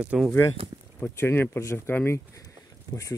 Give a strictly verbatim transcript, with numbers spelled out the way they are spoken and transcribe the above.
Ja to mówię, pod cieniem, pod drzewkami, pośród.